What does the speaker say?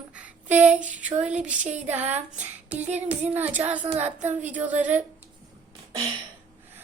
Ve şöyle bir şey daha. Bildirim zilini açarsanız attığım videoları.